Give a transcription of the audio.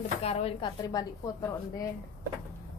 Karoin katri balik potro ende.